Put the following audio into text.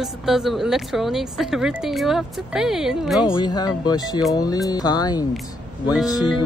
Use those electronics, everything you have to pay anyways. No, we have, but she only kind when she